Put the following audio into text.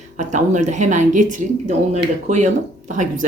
Hatta onları da hemen getireyim. Bir de onları da koyalım. Daha güzel.